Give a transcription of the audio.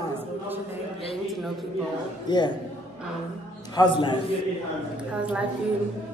Getting to know people. Yeah. How's life? How's life been?